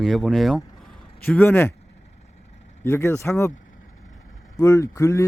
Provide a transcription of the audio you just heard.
해보네요. 주변에 이렇게 상업을 근린.